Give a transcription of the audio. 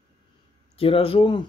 Тиражом.